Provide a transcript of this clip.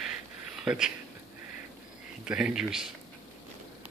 What? Dangerous.